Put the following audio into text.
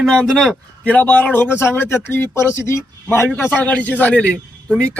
नांदणं तिला बारा ढोंग सांगणं त्यातली परिस्थिती महाविकास आघाडीची झालेली आहे. तुम्ही.